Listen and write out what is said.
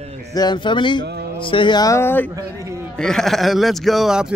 Then family, say hi. Yeah, let's go up.